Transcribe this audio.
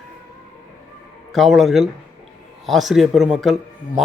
காவலர்கள், ஆசிரியர் பெருமக்கள்.